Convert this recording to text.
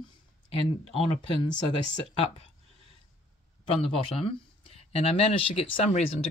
and on a pin so they sit up from the bottom. And I managed to get some resin to